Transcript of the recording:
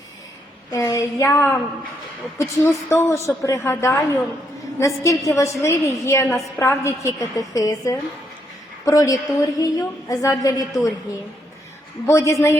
Я почну з того, що пригадаю, наскільки важливі є насправді ті катехизи про літургію задля літургії. Бо дізнаю.